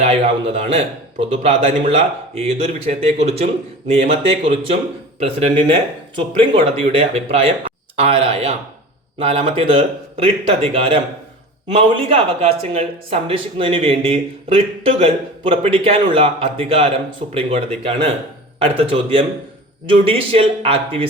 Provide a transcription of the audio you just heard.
ആരായാവുന്നതാണ്. പൊതു പ്രാധാന്യമുള്ള ഏതൊരു വിഷയത്തെക്കുറിച്ചും നിയമത്തെക്കുറിച്ചും പ്രസിഡന്റിന് സുപ്രീം കോടതിയുടെ അഭിപ്രായം ആരായാം. നാലാമത്തേത് റിട്ട് അധികാരം. മൗലിക അവകാശങ്ങൾ സംരക്ഷിക്കുന്നതിന് വേണ്ടി റിട്ടുകൾ പുറപ്പെടുവിക്കാനുള്ള അധികാരം സുപ്രീം കോടതിക്കാണ്. അടുത്ത ചോദ്യം, ജുഡീഷ്യൽ ആക്ടിവിസം.